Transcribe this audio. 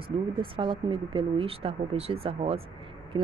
Dúvidas, fala comigo pelo Insta, @gizarosa, que